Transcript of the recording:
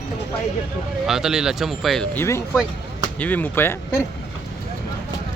అవతల 1,35,000. ఇవి? 30. ఇవి 30.